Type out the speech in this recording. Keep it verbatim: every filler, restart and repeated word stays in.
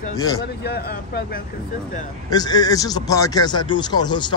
Yeah. So, so what does your uh, program consist of? It's, it's just a podcast I do. It's called Hood.